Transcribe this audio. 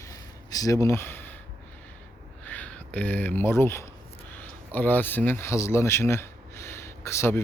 Size bunu marul arazisinin hazırlanışını kısa bir